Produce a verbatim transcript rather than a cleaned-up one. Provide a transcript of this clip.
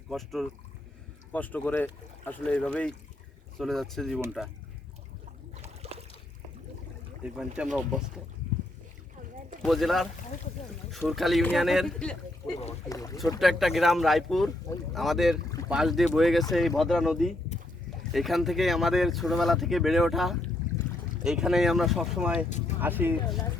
কষ্ট কষ্ট করে আসলে এইভাবেই চলে যাচ্ছে জীবনটা। এই পানিতে আমরা অভ্যস্ত। উপজেলার সুরখালী ইউনিয়নের ছোট্ট একটা গ্রাম রায়পুর, আমাদের পাশ দিয়ে বয়ে গেছে এই ভদ্রা নদী। এখান থেকেই আমাদের ছোটবেলা থেকে বেড়ে ওঠা, এইখানেই আমরা সবসময় আসি।